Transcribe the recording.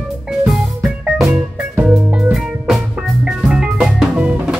(no speech)